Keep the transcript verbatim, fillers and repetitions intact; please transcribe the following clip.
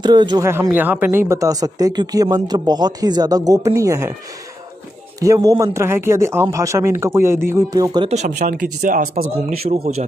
जो है हम यहाँ पे नहीं बता सकते क्योंकि ये मंत्र बहुत ही ज़्यादा गोपनीय है। ये वो मंत्र है कि यदि आम भाषा में इनका कोई यदि कोई प्रयोग करे तो शमशान की चीज़ें आसपास घूमनी शुरू हो जाती।